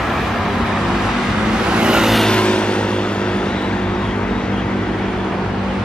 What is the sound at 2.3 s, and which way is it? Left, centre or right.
Vehicle, left.